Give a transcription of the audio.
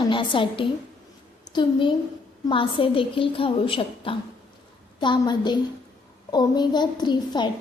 खाण्यासाठी तुम्ही मासे देखील खाऊ शकता. त्यामध्ये ओमेगा 3 फॅटी.